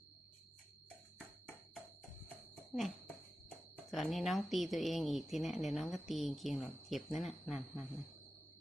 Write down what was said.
เนี่ย สอนให้น้องตีตัวเองอีกทีเนี้ยเดี๋ยวน้องก็ตีจริงๆหรอกเจ็บนั่นน่ะนั่นนั่นนั่น